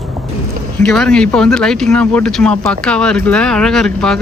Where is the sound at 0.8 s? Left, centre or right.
Centre.